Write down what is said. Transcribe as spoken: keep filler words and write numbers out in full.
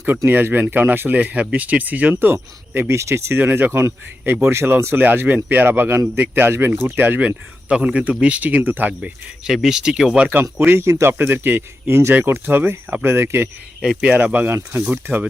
Coat নিয়ে আসবেন, কারণ আসলে হ্যাঁ, বৃষ্টির সিজন তো। এই বৃষ্টির সিজনে যখন এই বরিশাল অঞ্চলে আসবেন, পেয়ারা বাগান দেখতে আসবেন, ঘুরতে আসবেন, তখন কিন্তু বৃষ্টি কিন্তু থাকবে। সেই বৃষ্টিকে ওভারকাম করেই কিন্তু আপনাদেরকে এনজয় করতে হবে, আপনাদেরকে এই পেয়ারা বাগান ঘুরতে হবে।